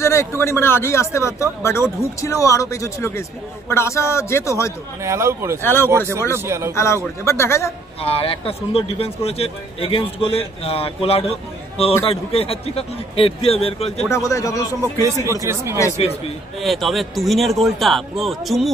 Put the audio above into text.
যেন একটুখানি মানে আগেই আসতে পারতো, বাট ও ঢুকছিল, ও আরো পেছোচ্ছিল ক্রেসপি, বাট আসা যেত হয়তো, মানে অ্যালাউ করেছে, অ্যালাউ করেছে, অ্যালাউ করেছে, বাট দেখা যাক। আর একটা সুন্দর ডিফেন্স করেছে এগেনস্ট গোলে কোলাডো, ওটা ঢুকে যাচ্ছিল, হেড দিয়ে বের করেছে। ওটা বোধহয় যতদূর সম্ভব ক্রেসপি করেছে, ক্রেসপি। তবে তুহিনের গোলটা পুরো চুমু।